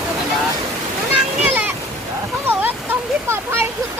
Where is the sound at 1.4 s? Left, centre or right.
Right.